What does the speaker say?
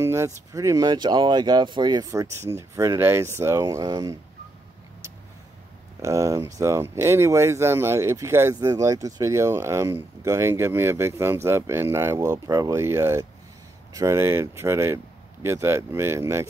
That's pretty much all I got for you for today. So, anyways, if you guys did like this video, go ahead and give me a big thumbs up, and I will probably try to get that next.